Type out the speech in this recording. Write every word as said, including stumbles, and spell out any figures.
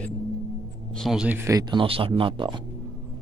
São os enfeites da nossa árvore de Natal.